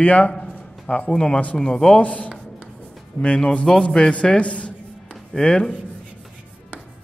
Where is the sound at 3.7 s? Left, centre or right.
Centre.